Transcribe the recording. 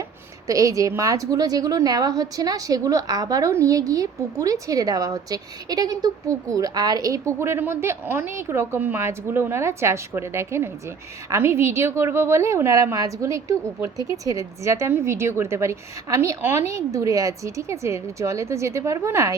তো এই যে মাছগুলো যেগুলো নেওয়া হচ্ছে না, সেগুলো আবারও নিয়ে গিয়ে পুকুরে ছেড়ে দেওয়া হচ্ছে। এটা কিন্তু পুকুর, আর এই পুকুরের মধ্যে অনেক রকম মাছগুলো ওনারা চাষ করে। দেখেন ওই যে আমি ভিডিও করব বলে ওনারা মাছগুলো একটু উপর থেকে ছেড়ে দিচ্ছে, যাতে আমি ভিডিও করতে পারি। আমি অনেক দূরে আছি, ঠিক আছে, জলে তো যেতে পারবো না।